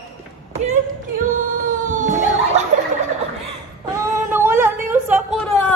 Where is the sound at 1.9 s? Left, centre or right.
Right.